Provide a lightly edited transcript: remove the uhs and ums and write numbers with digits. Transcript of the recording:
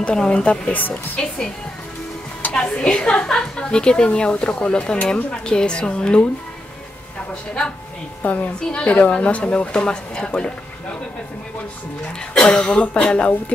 190 pesos. Ese. Casi. Vi que tenía otro color también, que es un nude. También, pero no sé, me gustó más este color. Bueno, vamos para la última.